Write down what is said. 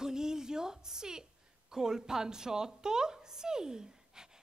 Coniglio? Sì. Col panciotto? Sì.